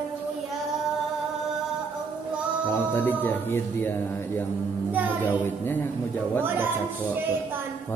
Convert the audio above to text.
Ya Allah. Kalau tadi jahid dia yang mujawidnya, yang mujawad baca.